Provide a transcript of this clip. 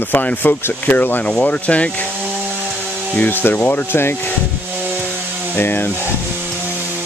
The fine folks at Carolina Water Tank used their water tank and